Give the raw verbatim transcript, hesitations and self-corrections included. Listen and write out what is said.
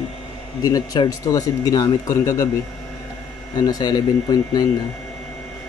Di na charge to kasi ginamit ko rin kagabi. Ay, nasa eleven point nine na.